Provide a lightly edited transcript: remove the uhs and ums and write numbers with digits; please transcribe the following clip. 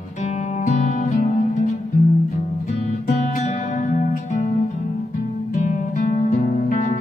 (no speech)